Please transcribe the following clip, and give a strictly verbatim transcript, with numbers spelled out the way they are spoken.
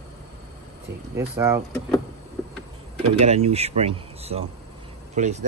Take this out. Okay, we got a new spring, so place that.